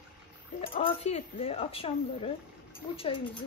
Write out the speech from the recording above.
Ve afiyetle akşamları bu çayımızı